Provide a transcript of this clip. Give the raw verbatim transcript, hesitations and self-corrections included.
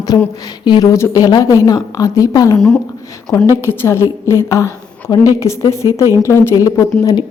మాత్రం ఈరోజు ఎలాగైనా ఆ దీపాలను కొండెక్కించాలి, లేదా కొండెక్కిస్తే సీత ఇంట్లోంచి వెళ్ళిపోతుందని.